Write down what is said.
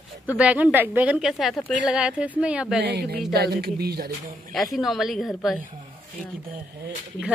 तो बैगन कैसे आया था? पेड़ लगाया था इसमें या बैगन के बीज डाल थे? बीज डाले थे ऐसी नॉर्मली घर पर। हाँ, एक इधर है।